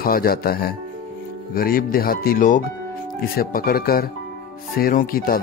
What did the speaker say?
खा जाता है। गरीब देहाती लोग इसे पकड़कर सेरों की तादाद।